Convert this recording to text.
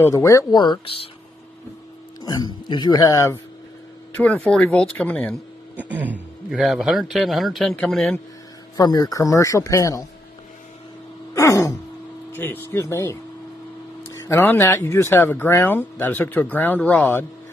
So the way it works is you have 240 volts coming in. You have 110, 110 coming in from your commercial panel. Jeez, excuse me. And on that, you just have a ground that is hooked to a ground rod.